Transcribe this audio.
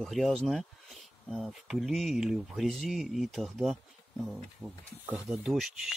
Грязная, в пыли или в грязи, и тогда, когда дождь,